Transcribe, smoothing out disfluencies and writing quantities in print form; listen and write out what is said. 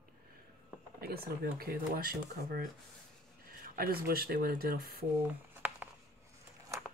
I guess it'll be okay. The washi will cover it. I just wish they would have did a full.